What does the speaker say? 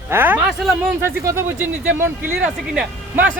হ্যাঁ? মাশাআল্লাহ, মন চাইছি কথা বলছেন যে মন ক্লিয়ার আছে কিনা। মাশাআল্লাহ।